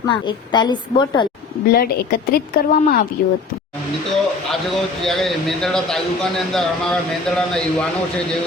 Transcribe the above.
41 bottle blood એકત્રિત કરવામાં આવ્યું હતું. મિત્રો, આજરોજ જ્યારે મેંદરડા તાલુકાની અંદર અમારા મેંદરડાના યુવાનો છે જે.